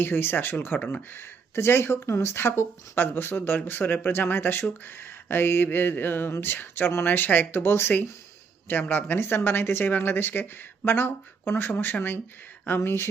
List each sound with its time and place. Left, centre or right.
0.0 s speech: left